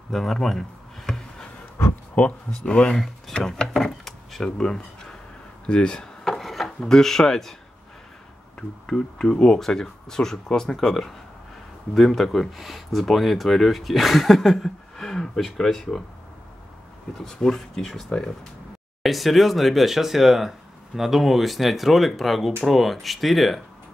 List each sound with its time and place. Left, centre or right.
0.1 s a sound: centre
2.5 s speech: centre
2.9 s speech: centre
6.2 s wood: centre
6.8 s speech: centre
8.5 s speech: centre
15.0 s speech: centre
17.2 s speech: centre